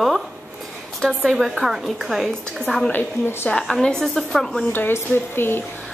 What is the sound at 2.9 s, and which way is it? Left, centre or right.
Speech, left.